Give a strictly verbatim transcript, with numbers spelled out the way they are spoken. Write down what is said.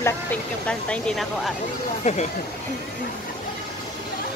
Blackpink yung kanta, hindi na ako alam.